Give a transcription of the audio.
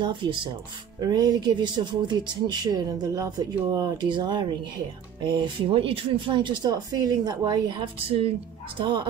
Love yourself. Really give yourself all the attention and the love that you are desiring here. If you want your twin flame to start feeling that way, you have to start.